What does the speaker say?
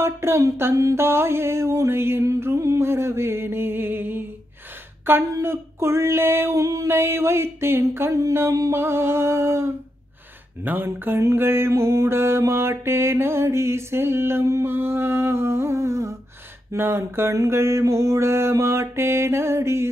மாற்றம் தந்தாயே உனை என்றும் மறவேனே. கண்ணுக்குள்ளே உன்னை வைத்தேன் கண்ணம்மா, நான் கண்கள் மூட மாட்டேன் அடி செல்லம்மா, நான் கண்கள் மூட மாட்டேன் அடி.